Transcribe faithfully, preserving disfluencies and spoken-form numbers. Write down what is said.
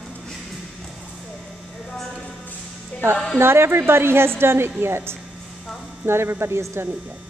Uh, not everybody has done it yet. Not everybody has done it yet.